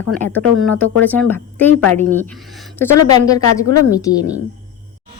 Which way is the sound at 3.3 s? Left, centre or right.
Centre.